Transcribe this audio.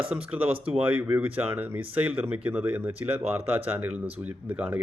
അസംസ്കൃത വസ്തുവായി ഉപയോഗിച്ചാണ് മിസൈൽ നിർമ്മിക്കുന്നത് എന്ന് ചില വാർത്താ ചാനലുകളിൽ നിന്ന് കാണുക.